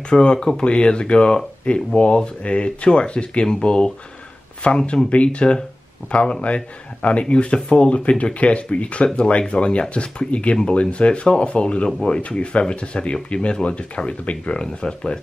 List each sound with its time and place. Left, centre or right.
0.1 s speech: centre